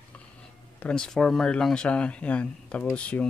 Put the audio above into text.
Transformer lang siya. Yan. Tapos yung